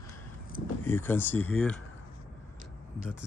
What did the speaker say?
You can see here that.